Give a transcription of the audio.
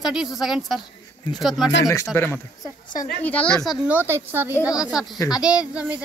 30 second sir. ಇಷ್ಟೊತ್ತು ಮಾಡ್ತಾ next ಬೇರೆ ಮಾತಾಡಿ. ಸರ್, ಇದೆಲ್ಲ ಸರ್ ನೋತೈತೆ ಸರ್, ಇದೆಲ್ಲ ಸರ್ ಅದೇ.